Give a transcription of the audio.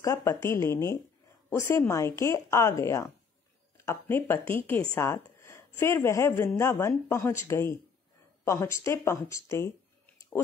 पति लेने उसे मायके आ गया। अपने पति के साथ फिर वह वृंदावन पहुंच गई। पहुंचते पहुंचते।